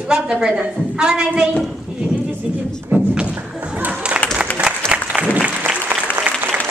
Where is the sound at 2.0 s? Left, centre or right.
Right.